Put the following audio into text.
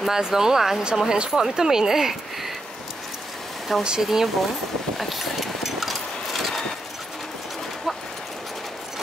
Mas vamos lá, a gente tá morrendo de fome também, né? Tá um cheirinho bom aqui.